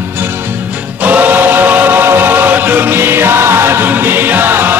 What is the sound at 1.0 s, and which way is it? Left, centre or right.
Chant, right.